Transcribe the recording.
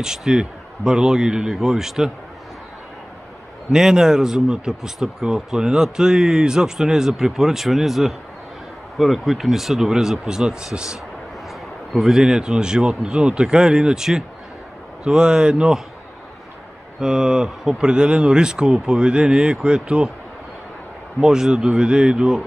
Бърлоги или леговища не е най-разумната постъпка в планината и изобщо не е за препоръчване за хора, които не са добре запознати с поведението на животното, но така или иначе това е едно определено рисково поведение, което може да доведе и до